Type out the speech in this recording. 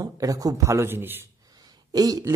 এটা খুব ভালো জিনিস। এই।